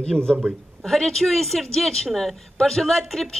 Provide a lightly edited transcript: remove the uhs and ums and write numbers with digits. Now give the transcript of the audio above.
Забыть. Горячо и сердечно пожелать крепчайшего.